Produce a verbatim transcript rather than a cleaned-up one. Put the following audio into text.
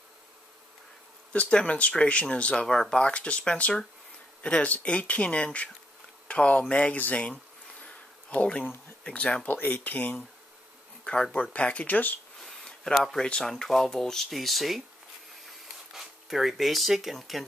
This demonstration is of our box dispenser. It has eighteen inch tall magazine holding, example, eighteen cardboard packages. It operates on twelve volts D C. Very basic and can